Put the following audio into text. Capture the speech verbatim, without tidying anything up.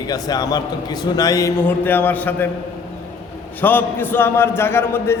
ঠিক আছে, আমার তো কিছু নাই এই মুহূর্তে আমার সাথে, সব কিছু আমার জায়গার মধ্যে।